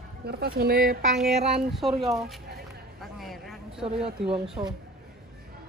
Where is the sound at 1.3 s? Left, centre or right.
Right.